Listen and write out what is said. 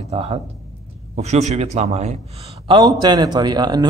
تحت وبشوف شو بيطلع معي. أو تاني طريقة انه.